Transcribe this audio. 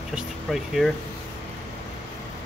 Just right here.